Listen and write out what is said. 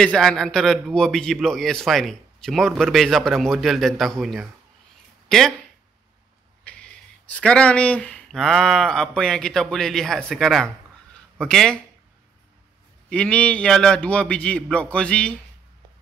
Perbezaan antara dua biji blok ES5 ni. Cuma berbeza pada model dan tahunnya. Okey. Sekarang ni, apa yang kita boleh lihat sekarang? Okey. Ini ialah dua biji blok Cozy.